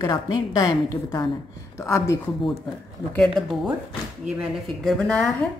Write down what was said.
आपने डायमीटर बताना है। तो आप देखो बोर्ड पर, look at the board, ये मैंने फिगर बनाया है।